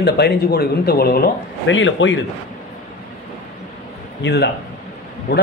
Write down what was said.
இந்த 15 கோடி விந்துகளும் வெளியில் போயிடுது. இதுதான்.